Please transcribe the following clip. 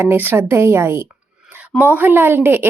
തന്നെ ശ്രദ്ധേയയായി. മോഹൻലാലിന്റെ.